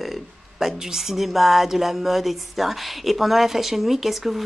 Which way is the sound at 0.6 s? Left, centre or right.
Centre.